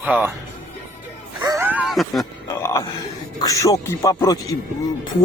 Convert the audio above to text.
Krzoki, paproć i.